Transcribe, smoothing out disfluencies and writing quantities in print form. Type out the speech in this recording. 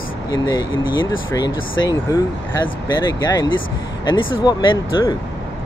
In the industry and just seeing who has better game. This is what men do.